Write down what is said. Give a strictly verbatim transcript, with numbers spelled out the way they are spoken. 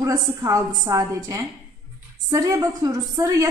Burası kaldı sadece. Sarıya bakıyoruz. Sarı.